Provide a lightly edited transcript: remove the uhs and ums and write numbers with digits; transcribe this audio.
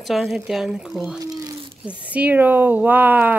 Chuan hetiang khu 0 1.